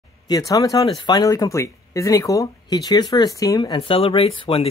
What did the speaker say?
The automaton is finally complete. Isn't he cool? He cheers for his team and celebrates when the